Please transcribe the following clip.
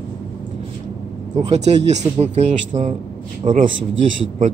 Ну, хотя, если бы, конечно, раз в 10